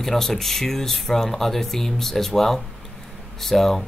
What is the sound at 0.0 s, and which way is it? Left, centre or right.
Speech, centre.